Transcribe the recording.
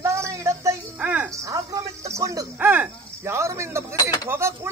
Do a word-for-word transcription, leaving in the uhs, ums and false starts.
இடத்தை ஆக்கிரமித்துக் கொண்டு யாரும் இந்த பகுதியில் போகக்கூடாது.